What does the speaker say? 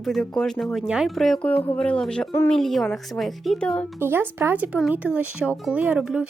Робити кожного дня і про яку я говорила вже у мільйонах своїх відео. І я справді помітила, що коли я роблю